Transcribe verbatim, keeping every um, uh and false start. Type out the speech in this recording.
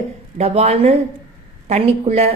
டபால்னு தண்ணிக்குள்ளே.